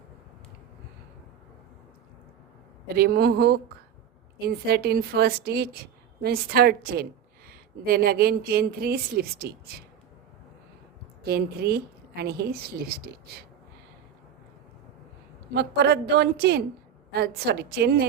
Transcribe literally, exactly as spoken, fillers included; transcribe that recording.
Remove hook, insert in first stitch, means third chain, then again chain three, slip stitch, chain three आणि ही slip stitch. मग परत दोन chain, sorry, chain नाही.